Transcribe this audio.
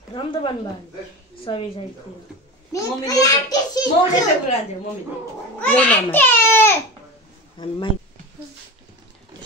रमदबान भाइ सबै साइडतिर। मम्मीले। मम्मीले कुरा मम्मीले। मामा हामी।